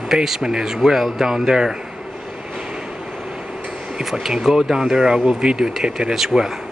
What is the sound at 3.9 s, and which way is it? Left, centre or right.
Speech, centre.